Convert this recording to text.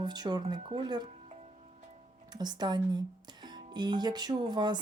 В чорний колір останній. І якщо у вас